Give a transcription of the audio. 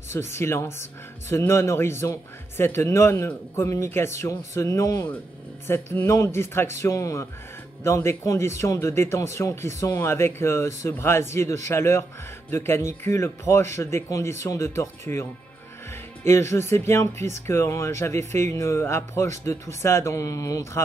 Ce silence, ce non-horizon, cette non-communication, cette non-distraction dans des conditions de détention qui sont, avec ce brasier de chaleur, de canicule, proches des conditions de torture. Et je sais bien, puisque j'avais fait une approche de tout ça dans mon travail.